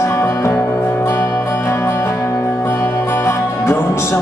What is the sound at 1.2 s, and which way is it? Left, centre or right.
Music, left.